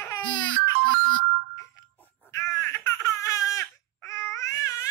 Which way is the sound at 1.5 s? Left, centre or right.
Left.